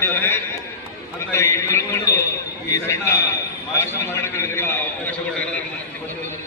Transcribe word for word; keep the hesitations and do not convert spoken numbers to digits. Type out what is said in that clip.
ಅಂತ ತಿಳ್ಕೊಂಡು ಈ ಸಣ್ಣ ಭಾಷಣ ಮಾಡಕ್ಕೆ ಅವಕಾಶ.